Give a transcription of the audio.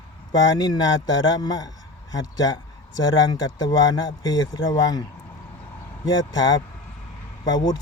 Pāṇinā talamāhacca saraṃ katvāna bheravaṃ. Yathā